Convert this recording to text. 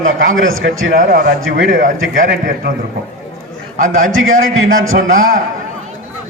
காங்கிரஸ் கட்சியினார் அவர் 5 வீடு 5 கேரண்டி எடுத்து வந்திருக்கோம். அந்த 5 கேரண்டி என்னன்னு சொன்னா,